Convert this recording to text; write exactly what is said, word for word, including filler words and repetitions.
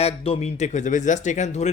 একদম ইনটেক হয়ে যাবে। জাস্ট এখানে ধরে।